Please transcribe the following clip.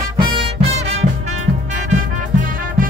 (no speech)